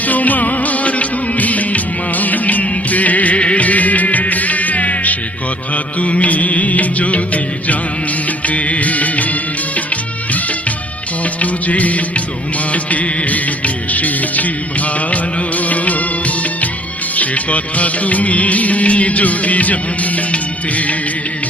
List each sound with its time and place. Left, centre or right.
0.1 s music: left
8.4 s music: left
11.3 s music: left
15.1 s music of bollywood: left
17.2 s music: left
20.3 s music of bollywood: left